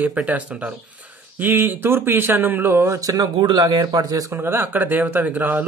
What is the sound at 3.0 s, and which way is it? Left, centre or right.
A man's voice, right.